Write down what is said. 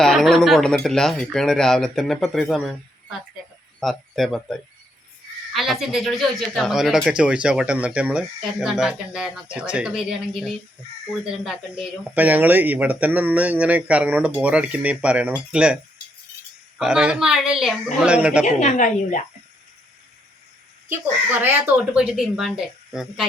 സാധനങ്ങളൊന്നും കൊണ്ടുവന്നിട്ടില്ല. ഇപ്പൊ ഞങ്ങള് രാവിലെ തന്നെ, ഇപ്പൊ എത്രയും സമയം? 10. 10:10. അല്ല, സിന്ധേച്ചോട് ചോദിച്ചു നോക്കാം. അവരോടൊക്കെ ചോദിച്ചോക്കട്ടെ, എന്നിട്ട് നമ്മള് എന്താ ഉണ്ടാക്കണ്ടേന്നൊക്കെ. അവരൊക്കെ വരികയാണെങ്കിൽ കൂടുതൽ ഉണ്ടാക്കേണ്ടി വരും. അപ്പൊ ഞങ്ങള് ഇവിടെ തന്നെ ഒന്ന് ഇങ്ങനെ കറങ്ങണോണ്ട് ബോറടിക്കുന്നേ പറയണം അല്ലേ? ഒന്നാമത് മഴല്ലേ, നമുക്ക് നമ്മളെങ്ങട്ടാ പോകും? കഴിയൂല. എനിക്ക് കൊറേ ആ തോട്ട് പോയിട്ട് തിരുമ്പാണ്ട്.